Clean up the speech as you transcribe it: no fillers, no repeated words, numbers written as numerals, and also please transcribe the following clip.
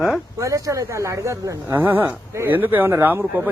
Police వాళ్ళు అయితే వాళ్ళు అడగరు నన్ను. ఆహాహా. ఎందుకు ఏమన్నా రాముడు కోపం?